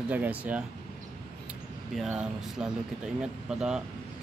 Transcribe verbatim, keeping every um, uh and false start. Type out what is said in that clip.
Saja guys ya, biar selalu kita ingat pada.